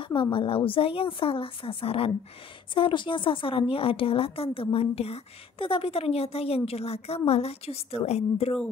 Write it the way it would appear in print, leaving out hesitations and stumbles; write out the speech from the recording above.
Mama Lauza yang salah sasaran. Seharusnya sasarannya adalah Tante Manda, tetapi ternyata yang celaka malah justru Andrew.